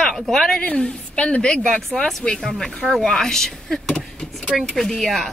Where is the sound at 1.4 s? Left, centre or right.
Centre.